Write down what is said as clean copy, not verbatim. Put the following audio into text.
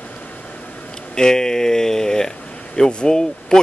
Eu vou